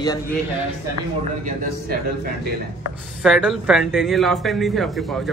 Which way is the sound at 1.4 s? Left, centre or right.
Right.